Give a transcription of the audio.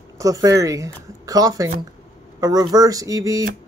Clefairy, Koffing, a reverse Eevee.